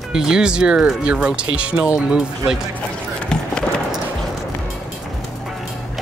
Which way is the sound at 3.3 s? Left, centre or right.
Centre.